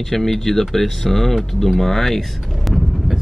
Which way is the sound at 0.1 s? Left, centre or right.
Centre.